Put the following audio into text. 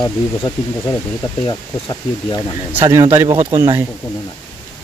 2 বছৰ 3 বছৰ ধৰি তাতে একো চাকি দিয়াও মানুহ নাই। স্বাধীনতা দিৱসত কোন নাহে? কোনো নাই।